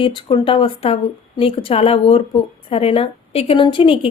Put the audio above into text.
తీర్చుకుంటా వస్తావు. నీకు చాలా ఓర్పు, సరేనా? ఇక నుంచి నీకు.